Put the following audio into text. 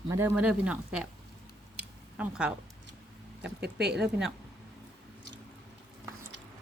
มาเด้อมาเด้อพี่น้องแซ่บ ข้ามเขา จำเป๊ะๆเลยพี่น้อง